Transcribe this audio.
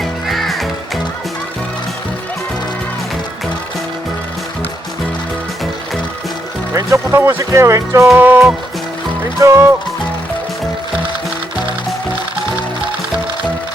왼쪽부터 보실게요. 왼쪽. 왼쪽.